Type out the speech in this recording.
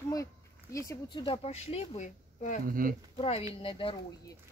Мы, если бы сюда пошли бы по правильной дороге,